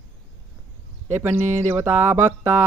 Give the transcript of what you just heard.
ये पन्ने देवता भक्ता।